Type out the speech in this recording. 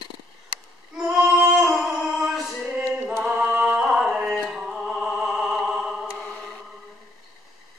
Moves in my heart.